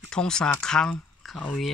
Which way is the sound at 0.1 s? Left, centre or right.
Centre.